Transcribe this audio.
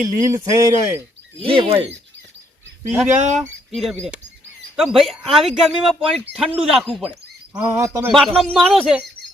લીલ થઈ રે. જે હોય. પીર્યા. પીરે પીરે. તો ભાઈ, આવી ગરમીમાં પાણી ઠંડુ રાખવું પડે. હા, તમે બાટલો મારો છે.